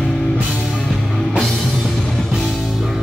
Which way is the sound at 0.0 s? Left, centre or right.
Centre.